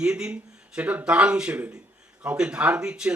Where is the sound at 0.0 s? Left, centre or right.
Centre.